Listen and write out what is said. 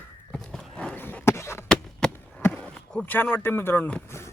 खूप छान वाटते मित्रांनो.